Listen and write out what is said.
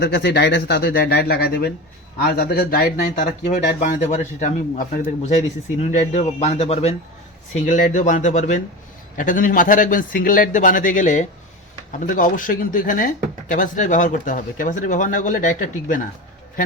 কাছে ডাইট আছে তাদের ডাইট লাগাই দেবেন। আর যাদের কাছে ডাইট নাই তারা কীভাবে ডাইট বানাতে পারে সেটা আমি আপনাদের বুঝাই দিচ্ছি। সিনুইন ডাইট দিয়েও বানাতে পারবেন, সিঙ্গেল লাইট দিয়েও বানাতে পারবেন। একটা জিনিস মাথায় রাখবেন, সিঙ্গেল লাইট দিয়ে বানাতে গেলে আপনাদেরকে অবশ্যই কিন্তু এখানে ক্যাপাসিটার ব্যবহার করতে হবে। ক্যাপাসিটার ব্যবহার না করলে ডাইটটা টিকবে না।